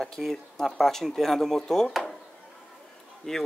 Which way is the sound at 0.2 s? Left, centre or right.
Centre.